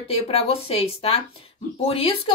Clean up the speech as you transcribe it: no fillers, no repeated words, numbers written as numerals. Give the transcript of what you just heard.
Sorteio pra vocês, tá? Por isso que eu